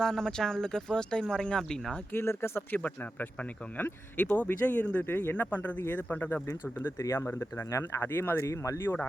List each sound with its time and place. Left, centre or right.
0.0 s speech: centre
2.1 s speech: left
7.0 s speech: left
7.3 s speech: left
7.7 s speech: left
8.0 s speech: left
8.4 s speech: left